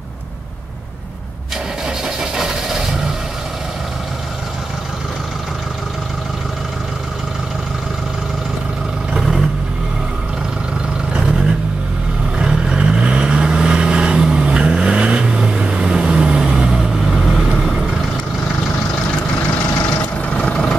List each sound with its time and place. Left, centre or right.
2.3 s vehicle: centre
9.1 s vehicle: centre
12.4 s vehicle: centre
20.2 s vehicle: left